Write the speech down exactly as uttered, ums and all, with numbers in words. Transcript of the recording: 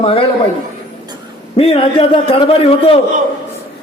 मागायला पाहिजे. मी राज्याचा कारभारी होतो.